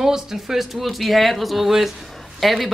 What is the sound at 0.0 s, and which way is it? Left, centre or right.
A man's voice, centre.